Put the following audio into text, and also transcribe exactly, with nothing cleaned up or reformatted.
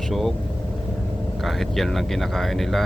Busog. Kahit yan lang kinakain nila.